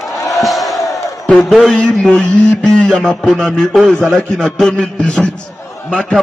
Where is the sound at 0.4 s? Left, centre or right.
Centre.